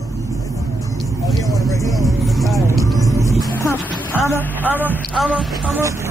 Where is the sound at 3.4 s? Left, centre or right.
Left.